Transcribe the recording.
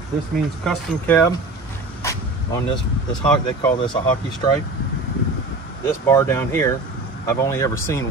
This means custom cab. On this they call this a hockey stripe. This bar down here, I've only ever seen